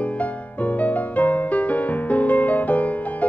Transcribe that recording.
(no speech)